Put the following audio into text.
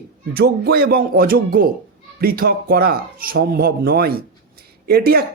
যোগ্য এবং অযোগ্য পৃথক করা সম্ভব নয়। এটি।